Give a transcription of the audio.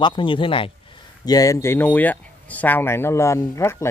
Bắp nó như thế này. Về anh chị nuôi á, sau này nó lên rất là.